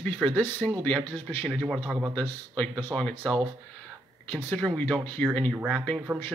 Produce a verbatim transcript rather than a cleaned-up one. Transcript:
To be fair, this single, The Emptiness Machine, I do want to talk about this, like the song itself. Considering we don't hear any rapping from